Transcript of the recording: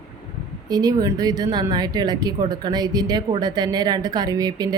ഇനി വീണ്ടും ഇത് നന്നായിട്ട് ഇളക്കി കൊടുക്കണം. ഇതിന്റെ കൂടെ തന്നെ 2 കറിവേപ്പിന്റെ.